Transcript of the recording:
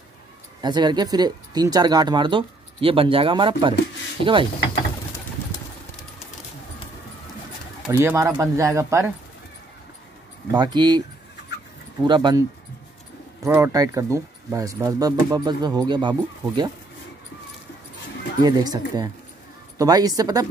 ऐसे करके फिर 3-4 गांठ मार दो, ये बन जाएगा हमारा पर, ठीक है भाई। और ये हमारा बन जाएगा पर। बाकी पूरा बंद, थोड़ा और टाइट कर दूं, बस बस बस बस बस बस, हो गया बाबू, हो गया। ये देख सकते हैं। तो भाई इससे पता है।